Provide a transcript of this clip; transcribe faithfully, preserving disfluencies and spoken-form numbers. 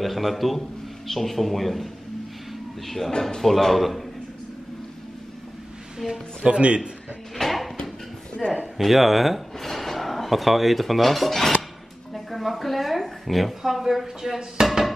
Weg naartoe, soms vermoeiend. Dus ja, volhouden. Of niet? Ja. Ja, hè? Wat gaan we eten vandaag? Lekker makkelijk. Ja. Hamburgertjes.